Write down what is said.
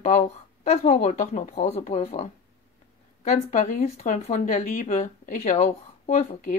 Bauch. Das war wohl doch nur Brausepulver. Ganz Paris träumt von der Liebe, ich auch, wohl vergeblich.